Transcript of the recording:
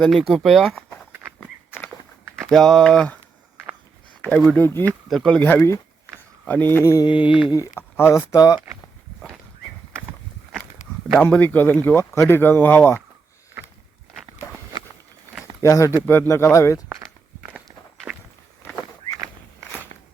त्यांनी कृपया या या व्हिडिओची दखल घ्यावी आणि हा रस्ता डांबरीकरण किंवा खडीकरण व्हावा यासाठी प्रयत्न करावेत.